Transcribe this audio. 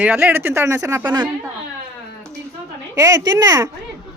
ಅಲ್ಲೇ ಇಡು, ತಿಂತಾಳ ನಸರನಪ್ಪನ. ಏ ತಿನ್ನ.